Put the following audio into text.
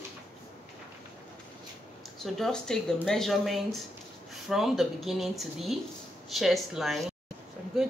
So just take the measurement from the beginning to the chest line. So I'm going